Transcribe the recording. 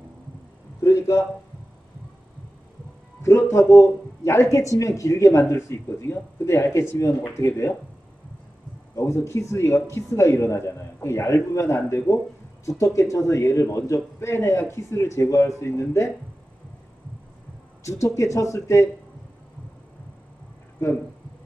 그러니까 그렇다고 얇게 치면 길게 만들 수 있거든요. 근데 얇게 치면 어떻게 돼요? 여기서 키스가 일어나잖아요. 그러니까 얇으면 안 되고 두텁게 쳐서 얘를 먼저 빼내야 키스를 제거할 수 있는데 두텁게 쳤을 때. 그러니까.